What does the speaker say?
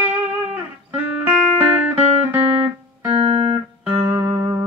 (no speech)